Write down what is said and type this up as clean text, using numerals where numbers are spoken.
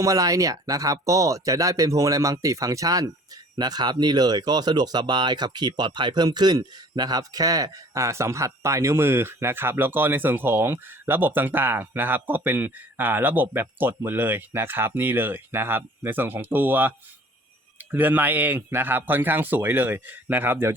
วงมาลัยเนี่ยนะครับก็จะได้เป็นพวงมาลัย multifunction นะครับนี่เลยก็สะดวกสบายขับขี่ปลอดภัยเพิ่มขึ้นนะครับ แค่สัมผัสปลายนิ้วมือนะครับ แล้วก็ในส่วนของระบบต่างๆนะครับ ก็เป็นระบบแบบกดหมดเลยนะครับ นี่เลยนะครับ ในส่วนของตัว เรือนไมล์เองนะครับ ค่อนข้างสวยเลยนะครับเดี๋ยว